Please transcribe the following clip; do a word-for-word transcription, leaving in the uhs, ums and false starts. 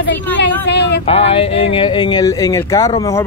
Del Kia y seis. Ah, en el, en el, en el carro mejor.